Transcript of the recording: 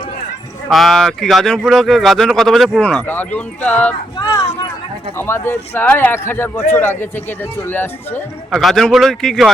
আর কি গাজন উপলক্ষে, গাজন কত বছর পুরনো? গাজনটা আমাদের প্রায় 1000 বছর আগে থেকে এটা চলে আসছে। আর গাজন উপলক্ষে কি কি হয়?